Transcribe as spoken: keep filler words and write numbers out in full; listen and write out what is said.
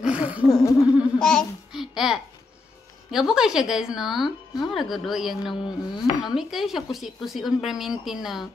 Eh. Gabo kay siya, guys, no? No, ragodo iyang nang mm, lami kay siya kusi-kusion perminti na.